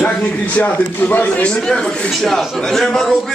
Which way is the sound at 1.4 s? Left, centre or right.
Centre.